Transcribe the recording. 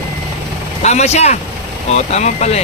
Tama siya. Oh, tama pala.